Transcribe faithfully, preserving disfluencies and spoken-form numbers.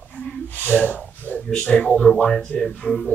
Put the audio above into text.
That, that your stakeholder wanted to improve.